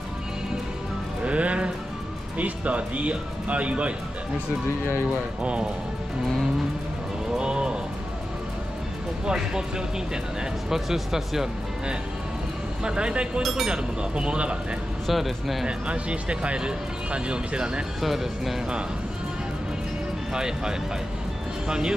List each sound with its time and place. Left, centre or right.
1.2 s music: right
2.3 s speech: right
5.4 s speech: right
7.3 s music: centre
9.2 s speech: centre
10.7 s speech: centre
12.8 s speech: centre
13.4 s speech: centre
14.1 s speech: right
15.0 s speech: centre
15.6 s speech: right
18.0 s speech: centre
20.3 s speech: centre